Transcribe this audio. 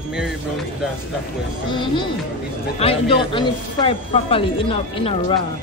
Mary Brown's that's Stockwell. It's better And it's fried properly in a raw.